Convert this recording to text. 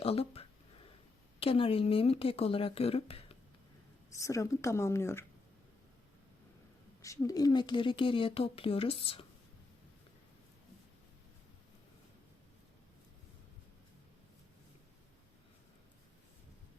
Alıp kenar ilmeğimi tek olarak örüp sıramı tamamlıyorum. Şimdi ilmekleri geriye topluyoruz.